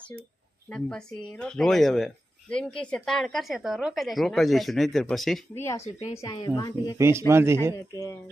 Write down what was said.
નક પછી રોકાઈ જોઈ હવે. જો એમ કે છે તાણ કરશે તો રોકાઈ જઈશું. રોકાઈ જઈશું, નહીતર પછી વી આવશું. ભેંસ અહીંયા બાંધી. ભેંસ બાંધી છે. કે.